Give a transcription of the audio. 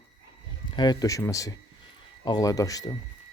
Həyət döşəməsi ağlay daşdır.